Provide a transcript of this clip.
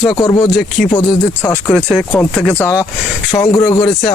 করব যে কি পদ্ধতিতে চাষ করেছে, কোন থেকে চারা সংগ্রহ করেছে।